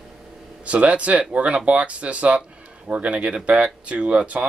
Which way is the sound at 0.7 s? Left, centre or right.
Right.